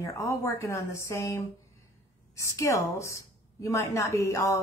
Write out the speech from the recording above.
You're all working on the same skills. You might not be all